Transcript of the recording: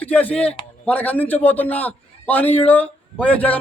చేసి మనకు అందించబోతున్న మహనీయుడు వైఎస్ జగన్.